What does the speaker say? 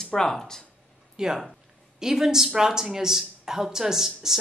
Sprout. Yeah. Even sprouting has helped us.